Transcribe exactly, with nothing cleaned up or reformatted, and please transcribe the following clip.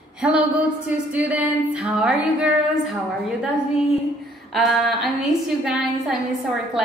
Hello, Gold two students. How are you, girls? How are you, Davi? Uh, I miss you guys. I miss our class.